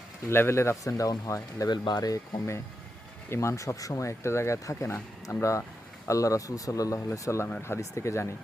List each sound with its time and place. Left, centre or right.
0.3 s speech: left
1.7 s speech: left
3.2 s speech: left
7.1 s speech: left